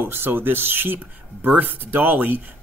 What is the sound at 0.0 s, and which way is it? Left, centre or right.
Speech, right.